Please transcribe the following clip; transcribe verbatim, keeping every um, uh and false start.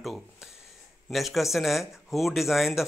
Two. Next question है, who design the